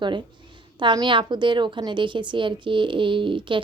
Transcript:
করে। তা আমি আপুদের ওখানে দেখেছি আর কি এই।